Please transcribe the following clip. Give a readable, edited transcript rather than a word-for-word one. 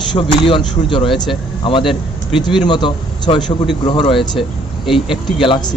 500 billion সূর্য রয়েছে, আমাদের পৃথিবীর মতো 600 কোটি গ্রহ রয়েছে এই একটি গ্যালাক্সি।